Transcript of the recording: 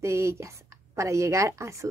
de ellas para llegar a sus